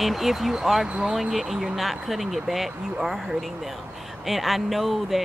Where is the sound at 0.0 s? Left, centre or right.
Centre.